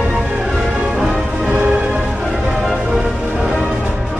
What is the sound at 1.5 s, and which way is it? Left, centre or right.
Music, centre.